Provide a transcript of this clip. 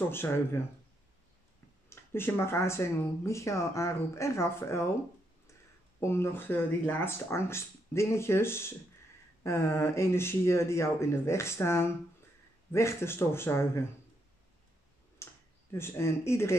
Stofzuigen. Dus je mag aartsengel Michael aanroepen en Raphaël om nog die laatste angstdingetjes, energieën die jou in de weg staan, weg te stofzuigen. Dus en iedereen.